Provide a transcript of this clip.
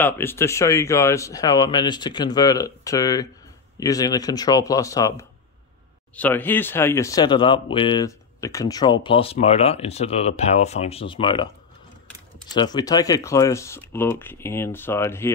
Up is to show you guys how I managed to convert it to using the ControlPlus hub. So here's how you set it up with the Control Plus motor instead of the Power Functions motor. So if we take a close look inside here,